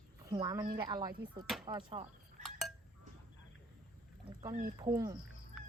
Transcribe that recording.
หัวมันนี่แหละอร่อยที่สุดพ่อชอบ แล้วก็มีพุง